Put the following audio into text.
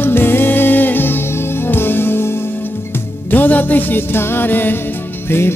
နဲ့ဒေါသသိရှိထားတဲ့ဖေ။